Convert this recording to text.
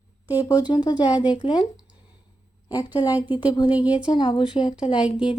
তো এ পর্যন্ত যারা দেখলেন, একটা লাইক দিতে ভুলে গিয়েছেন, অবশ্যই একটা লাইক দিয়ে।